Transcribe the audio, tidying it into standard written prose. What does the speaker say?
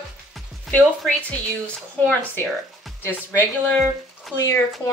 Feel free to use corn syrup, just regular clear corn.